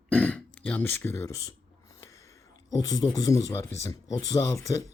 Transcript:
Yanlış görüyoruz. 39'umuz var bizim. 36.